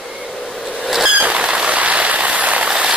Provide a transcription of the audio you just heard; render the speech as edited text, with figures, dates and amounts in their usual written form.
(no speech)